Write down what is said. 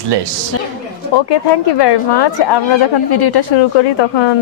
Okay, thank you very much. আমরা যখন ভিডিওটা শুরু করি তখন